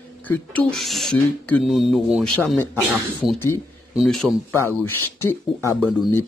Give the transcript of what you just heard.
Que tout ce que nous n'aurons jamais à affronter, nous ne sommes pas rejetés ou abandonnés.